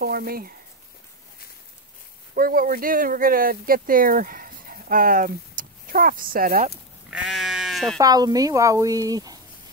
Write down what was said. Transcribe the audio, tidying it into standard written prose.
For me. What we're doing, we're going to get their trough set up. So follow me while we